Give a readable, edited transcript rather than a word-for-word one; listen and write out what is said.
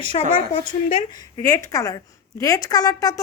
সবার পছন্দের red colour. Red কালারটা তো।